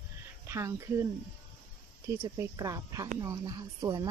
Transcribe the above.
ทางขึ้น ที่จะไปกราบพระนอนนะคะ สวยมาก